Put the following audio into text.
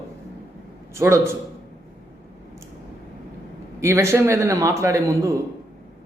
చూడొచ్చు. ఈ విషయం మీద నేను మాట్లాడే ముందు